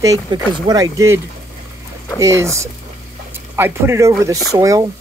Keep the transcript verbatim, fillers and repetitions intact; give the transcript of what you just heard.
Because what I did is I put it over the soil.